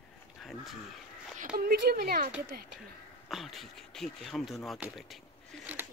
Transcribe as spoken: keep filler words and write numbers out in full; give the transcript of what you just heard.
हाँ जी। अम्मी जी, मैंने आगे बैठना। हाँ, ठीक है, ठीक है, हम दोनों आगे बैठेंगे।